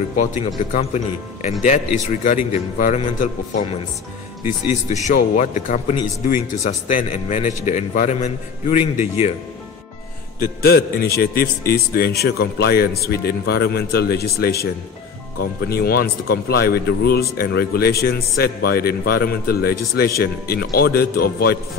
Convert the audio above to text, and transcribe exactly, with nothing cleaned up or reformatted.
Reporting of the company, and that is regarding the environmental performance. This is to show what the company is doing to sustain and manage the environment during the year. The third initiative is to ensure compliance with the environmental legislation. Company wants to comply with the rules and regulations set by the environmental legislation in order to avoid.